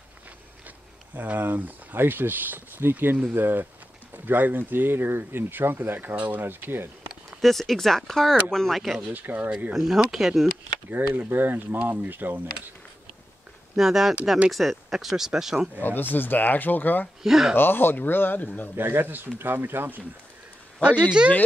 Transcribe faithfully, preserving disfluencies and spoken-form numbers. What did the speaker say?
Um, I used to sneak into the drive-in theater in the trunk of that car when I was a kid. This exact car or one like it? No, this car right here. No kidding. Gary LeBaron's mom used to own this. Now that, that makes it extra special. Yeah. Oh, this is the actual car? Yeah. Oh, really? I didn't know that. Yeah, I got this from Tommy Thompson. Oh, did you?